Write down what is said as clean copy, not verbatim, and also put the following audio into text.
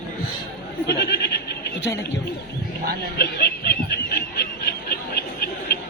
तू जाय ना घेऊन.